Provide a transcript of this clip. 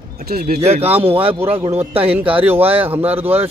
अच्छा, ये काम हुआ है पूरा गुणवत्ताहीन कार्य हुआ है। हमारे द्वारा।